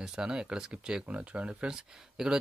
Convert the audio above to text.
ఇస్తాను, ఎక్కడ స్కిప్ చేయకుండా చూడండి ఫ్రెండ్స్. ఇక్కడ.